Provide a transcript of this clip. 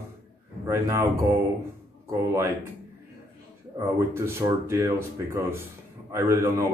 Right now go like with the short deals, because I really don't know.